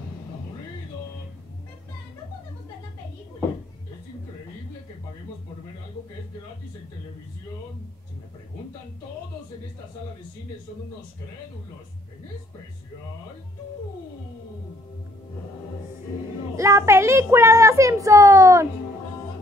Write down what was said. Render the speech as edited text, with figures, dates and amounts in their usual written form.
¡Aburrido! Papá, no podemos ver la película. Es increíble que paguemos por ver algo que es gratis en televisión. Si me preguntan, todos en esta sala de cine son unos crédulos. En especial tú. ¡La película de los Simpson!